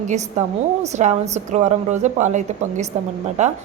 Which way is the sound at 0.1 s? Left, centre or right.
Right.